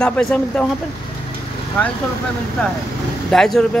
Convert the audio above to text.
कितना पैसा मिलता है वहाँ पर? 250 रुपये मिलता है। 250 रुपये।